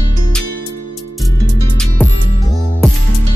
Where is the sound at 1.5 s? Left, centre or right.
Centre.